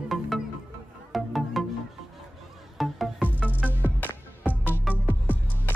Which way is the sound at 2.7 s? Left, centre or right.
Centre.